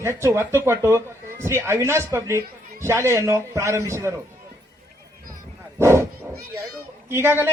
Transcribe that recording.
ಹೆಚ್ಚು ಒತ್ತು ಕೊಟ್ಟು ಶ್ರೀ ಅವಿನಾಶ್ ಪಬ್ಲಿಕ್ ಶಾಲೆಯನ್ನು ಪ್ರಾರಂಭಿಸಿದರು. ಈಗಾಗಲೇ.